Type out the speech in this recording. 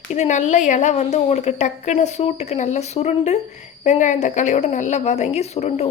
இது நல்ல இலை வந்து உங்களுக்கு டக்குன்னு சூட்டுக்கு நல்லா சுருண்டு வெங்காயம் தக்காளியோடு நல்லா வதங்கி சுருண்டு.